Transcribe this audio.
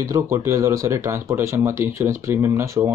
ಇದ್ರು ಕೊಟ್ಟಿಲ್ಲದ್ರು ಸರಿ, ಟ್ರಾನ್ಸ್ಪೋರ್ಟೇಷನ್ ಮತ್ತು ಇನ್ಶೂರೆನ್ಸ್ ಪ್ರೀಮಿಯಂನ ಶೋ.